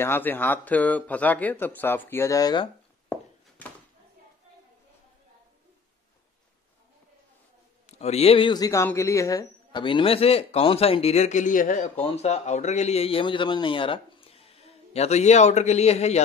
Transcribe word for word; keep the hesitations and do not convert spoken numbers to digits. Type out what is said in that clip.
यहाँ से हाथ फंसा के तब साफ किया जाएगा। और ये भी उसी काम के लिए है। अब इनमें से कौन सा इंटीरियर के लिए है और कौन सा आउटर के लिए है ये मुझे समझ नहीं आ रहा। या तो ये आउटर के लिए है या।